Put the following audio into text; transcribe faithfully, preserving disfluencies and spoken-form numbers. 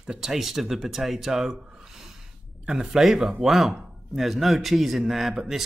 The taste of the potato and the flavor. Wow. There's no cheese in there, but this